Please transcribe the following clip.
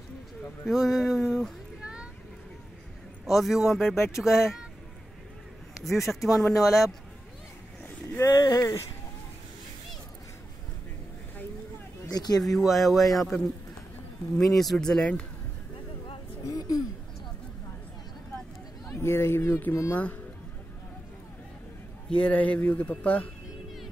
View view view view. और view वहाँ पे बैठ चुका है। व्यू शक्तिमान बनने वाला है अब। ये देखिए व्यू आया हुआ है यहाँ पे, मिनी स्विट्जरलैंड। ये रही व्यू की मम्मा, ये रहे व्यू के पप्पा।